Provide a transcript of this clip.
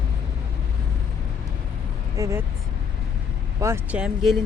Evet. Bahçem gelin.